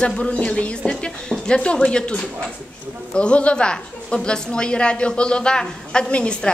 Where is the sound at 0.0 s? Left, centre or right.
Left.